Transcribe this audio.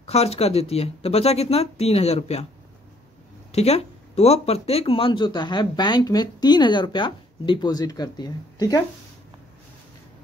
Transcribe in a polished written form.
खर्च कर देती है, तो बचा कितना, 3000 रुपया, ठीक है। तो वह प्रत्येक मंथ जो होता है बैंक में 3000 रुपया डिपॉजिट करती है, ठीक है।